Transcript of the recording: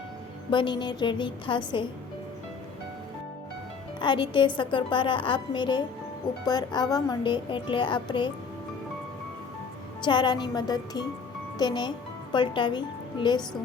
બનીને રેડી થશે. આ રીતે શક્કરપારા આપમેળે ઉપર આવવા માંડે એટલે આપણે ઝારાની મદદથી તેને પલટાવી લેશું.